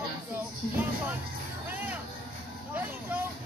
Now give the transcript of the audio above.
There you go.